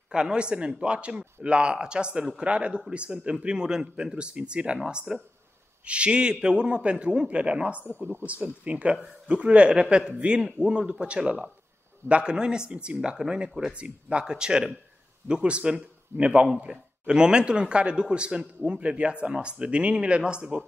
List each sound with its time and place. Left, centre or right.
0.1 s a man's voice: centre